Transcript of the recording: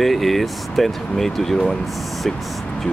Today is 10th May 2016,